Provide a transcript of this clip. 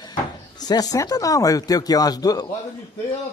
60 não, mas eu tenho o quê? Umas duas. De teia, ela.